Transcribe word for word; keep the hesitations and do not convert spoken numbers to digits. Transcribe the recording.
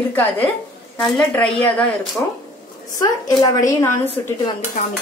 இருக்காது, நல்லா ட்ரையா தான் இருக்கும். ஸோ எல்லா வடையும் நானும் சுட்டுட்டு வந்து காமிக்கிறேன்.